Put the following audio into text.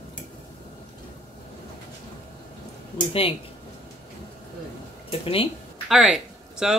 What do you think? Good. Tiffany? All right, so